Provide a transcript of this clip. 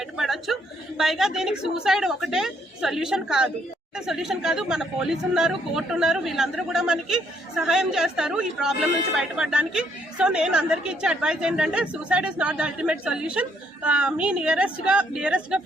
బయటపడవచ్చు. పైగా దీనికి సూసైడ్ ఒకటే సొల్యూషన్ కాదు. మన పోలీసు ఉన్నారు, కోర్టు ఉన్నారు, వీళ్ళందరూ కూడా మనకి సహాయం చేస్తారు ఈ ప్రాబ్లం నుంచి బయటపడడానికి. సో నేను అందరికీ ఇచ్చే అడ్వైజ్ ఏంటంటే, suicide is not the ultimate solution. Me నియరెస్ట్గా.